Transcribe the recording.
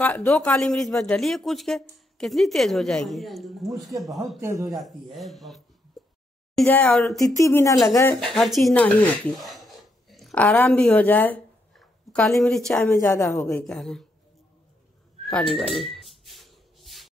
दो काली मिर्च बस डली है कूच के, कितनी तेज हो जाएगी। कूच के बहुत तेज हो जाती है। जाए और तित्ती भी ना लगे, हर चीज़ ना ही होती, आराम भी हो जाए। काली मिर्च चाय में ज़्यादा हो गई, कह रहे हैं काली वाली।